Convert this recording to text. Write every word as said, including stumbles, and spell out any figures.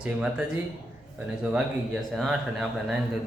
જય માતાજી. અને જો વાગી ગયા છે આઠ અને આપણે નાઈન ધોઈને.